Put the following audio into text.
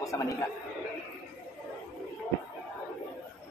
Sa Manila.